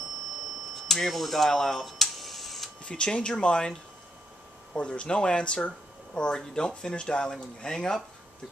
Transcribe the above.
You're able to dial out. If you change your mind, or there's no answer, or you don't finish dialing when you hang up, the